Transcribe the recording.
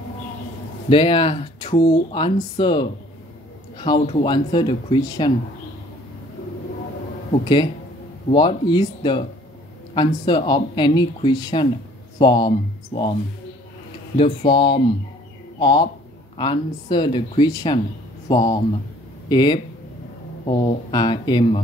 There are two answer how to answer the question. Okay, what is the answer of any question? Form. The form of answer the question. Form, F O R M.